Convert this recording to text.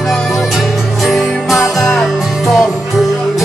See my life falling through.